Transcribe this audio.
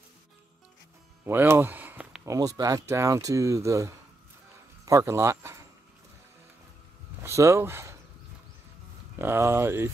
Well, almost back down to the parking lot. So, if